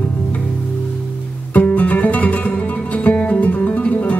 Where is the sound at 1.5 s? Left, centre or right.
Left.